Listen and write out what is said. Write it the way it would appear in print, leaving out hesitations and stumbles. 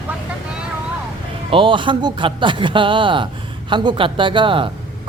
왔다며요. 한국 갔다가.